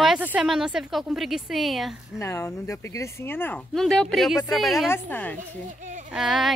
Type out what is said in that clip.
Essa semana você ficou com preguicinha? Não, não deu preguicinha, não. Não deu preguicinha? Deu pra trabalhar bastante. Ah,